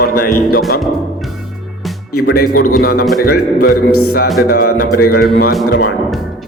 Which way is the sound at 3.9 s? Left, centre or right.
Left.